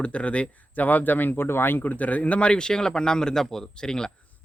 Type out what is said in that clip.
கொடுத்துறது, ஜவாப் ஜாமீன் போட்டு வாங்கி கொடுத்துறது, இந்த மாதிரி விஷயங்களை பண்ணாமல் இருந்தால் போதும். சரிங்களா?